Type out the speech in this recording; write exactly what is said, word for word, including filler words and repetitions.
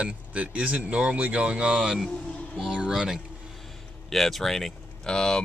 That isn't normally going on while running. Yeah, it's raining. Um,